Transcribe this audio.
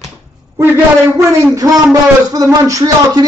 We've got a winning combos for the Montreal Canadiens.